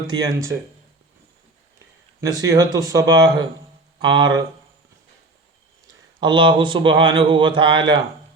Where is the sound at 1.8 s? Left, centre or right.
Centre.